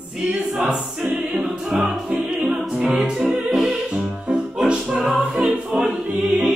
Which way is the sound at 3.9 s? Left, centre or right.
Centre.